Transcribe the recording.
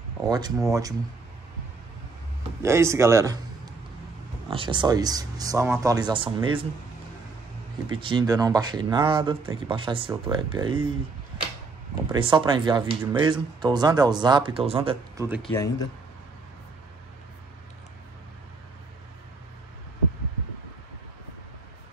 Ótimo, ótimo. E é isso, galera. Acho que é só isso. Só uma atualização mesmo. Repetindo, eu não baixei nada. Tem que baixar esse outro app aí. Comprei só pra enviar vídeo mesmo. Tô usando é o Zap, tô usando é tudo aqui ainda.